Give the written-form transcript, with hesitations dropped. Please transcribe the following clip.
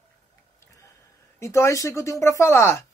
Então é isso aí que eu tenho pra falar.